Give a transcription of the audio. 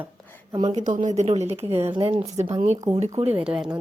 നമ്മൾക്ക് തോന്നുന്നു ഇതിന്റെ ഉള്ളിലേക്ക് കയറുന്നതിനനുസരിച്ച് ഭംഗി കൂടിക്കൂടി വരുമായിരുന്നു.